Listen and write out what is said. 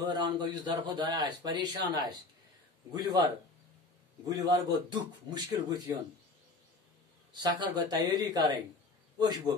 حٲران گوٚو یُس دربدر آسہِ، پریشان آسہِ۔ گُلۍ ور، گُلۍ ور گوٚو دُکھ، مُشکِل بُتھِ یُن۔ سکھر گوٚو تیٲری کرٕنۍ۔ أچھ گوٚو۔